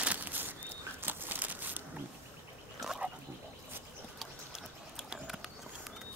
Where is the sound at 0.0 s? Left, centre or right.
Right.